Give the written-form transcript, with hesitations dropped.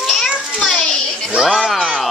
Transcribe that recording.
Airplane! Wow.